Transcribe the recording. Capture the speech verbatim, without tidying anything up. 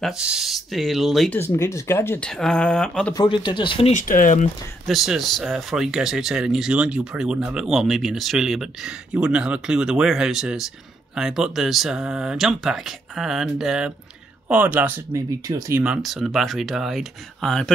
That's the latest and greatest gadget. Uh, other project I just finished. Um, this is uh, for you guys outside of New Zealand. You probably wouldn't have it. Well, maybe in Australia, but you wouldn't have a clue what the warehouse is. I bought this uh, jump pack, and uh, oh, it lasted maybe two or three months, and the battery died. And I put